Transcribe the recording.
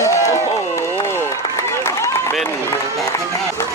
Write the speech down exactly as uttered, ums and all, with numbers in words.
โอ้โห เบน